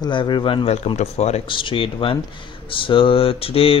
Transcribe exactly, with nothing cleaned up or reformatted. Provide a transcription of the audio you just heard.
Hello everyone, welcome to Forex Trade One. So today